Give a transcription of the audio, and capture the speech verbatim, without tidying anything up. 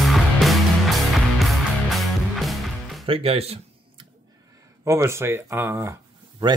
Right guys, obviously I